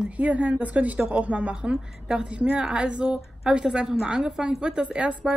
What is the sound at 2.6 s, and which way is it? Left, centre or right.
A woman's voice, right.